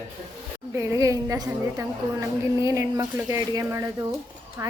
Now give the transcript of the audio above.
ಬೆಳಗ್ಗೆಯಿಂದ ಸಂಜೆ ತನಕ ನಮ್ಗೆ ಇನ್ನೇನು ಹೆಣ್ಮಕ್ಳಿಗೆ ಅಡುಗೆ ಮಾಡೋದು.